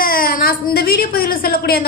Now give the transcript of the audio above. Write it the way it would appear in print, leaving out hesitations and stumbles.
நான் இந்த வீடியோ பதிவில் சொல்லக்கூடிய அந்த